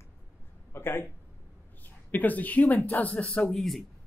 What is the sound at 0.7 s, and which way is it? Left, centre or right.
Speech, left.